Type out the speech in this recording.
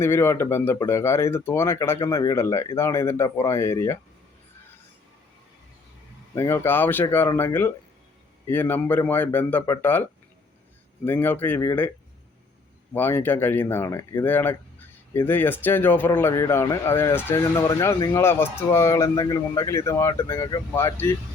ഇവരുമായിട്ട് ബന്ധപ്പെടുക. കാര്യം ഇത് തോനെ കിടക്കുന്ന വീടല്ല. ഇതാണ് ഇതിന്റെ പുറം ഏരിയ. നിങ്ങൾക്ക് ആവശ്യക്കാരുണ്ടെങ്കിൽ ഈ നമ്പരുമായി ബന്ധപ്പെട്ടാൽ നിങ്ങൾക്ക് ഈ വീട് വാങ്ങിക്കാൻ കഴിയുന്നതാണ്. ഇത് എക്സ്ചേഞ്ച് ഓഫറുള്ള വീടാണ്. അത് എക്സ്ചേഞ്ച് എന്ന് പറഞ്ഞാൽ നിങ്ങളെ വസ്തുവകകൾ എന്തെങ്കിലും ഉണ്ടെങ്കിൽ ഇതുമായിട്ട് നിങ്ങൾക്ക് മാറ്റി.